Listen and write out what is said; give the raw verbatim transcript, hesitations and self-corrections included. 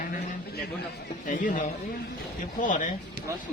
แต่ยื่นเหรอ เจ็บข้อเลย